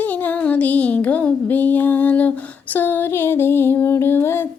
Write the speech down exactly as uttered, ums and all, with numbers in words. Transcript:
వచ్చినాది గొబ్బియాలో, సూర్యదేవుడు.